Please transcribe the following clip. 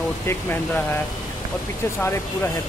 वो टेक महिंद्रा है, और पीछे सारे पूरा है।